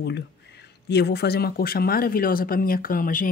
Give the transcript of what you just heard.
E eu vou fazer uma coxa maravilhosa pra minha cama, gente.